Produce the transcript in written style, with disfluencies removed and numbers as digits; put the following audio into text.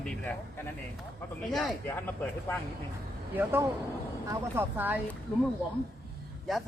ดินเลยแค่นั้นเองเพราะตรงนี้เดี๋ยวท่านมาเปิดให้กว้างนิดนึง เดี๋ยวต้องเอากระสอบทรายหลวมๆยัด